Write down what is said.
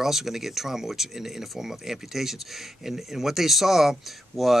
Also going to get trauma, which in the form of amputations. And what they saw was